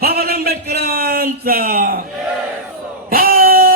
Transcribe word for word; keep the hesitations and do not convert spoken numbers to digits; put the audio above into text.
बाबासाहेब आंबेडकरांचा.